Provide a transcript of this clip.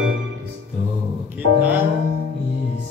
Gusto Kita.